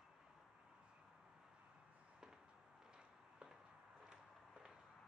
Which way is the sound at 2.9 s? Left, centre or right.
Right.